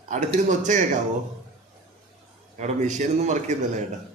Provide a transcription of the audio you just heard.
അടുത്തിരുന്ന് ഒച്ച കേൾക്കാവോ? അവിടെ മെഷീനൊന്നും വർക്ക് ചെയ്യുന്നില്ല ചേട്ടാ.